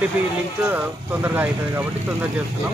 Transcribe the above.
Link తొందరగా అవుతుంది కాబట్టి తొందరగా చేస్తున్నాం.